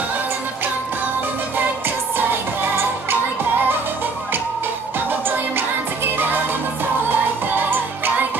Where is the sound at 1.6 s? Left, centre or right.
Right.